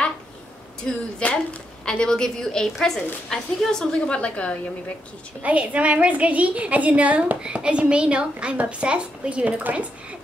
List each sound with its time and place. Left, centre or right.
0.8 s a woman's voice: centre
4.0 s a woman's voice: left
5.4 s a woman's voice: right
9.6 s speech: right